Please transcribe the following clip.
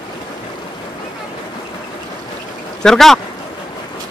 ചെറുക്കാ.